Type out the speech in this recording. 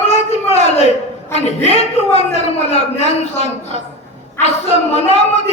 मिळालंय आणि हेच वानर मला ज्ञान सांगतात, असं मनामध्ये.